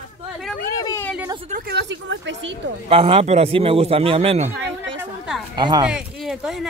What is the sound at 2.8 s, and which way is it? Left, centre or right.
Speech, right.